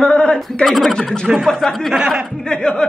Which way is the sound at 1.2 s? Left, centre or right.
Centre.